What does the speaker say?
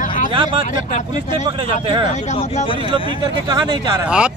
क्या बात करते हैं, पुलिस नहीं पकड़े जाते हैं? पुलिस लोग पी करके कहाँ नहीं जा रहा है। आप।